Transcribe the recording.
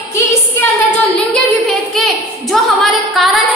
कि इसके अंदर जो लिंग विभेद के जो हमारे कारण।